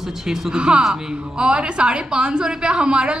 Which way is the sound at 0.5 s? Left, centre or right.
Right.